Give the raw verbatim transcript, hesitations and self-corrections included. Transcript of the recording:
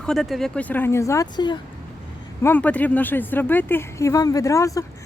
Ходите в якусь організацію, вам потрібно щось зробити, і вам відразу.